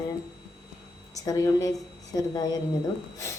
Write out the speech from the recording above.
ചെറിയുള്ളി ചെറുതായി അരിഞ്ഞതും.